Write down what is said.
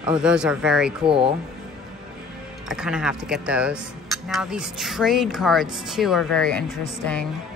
Oh, those are very cool. I kind of have to get those. Now these trade cards too are very interesting.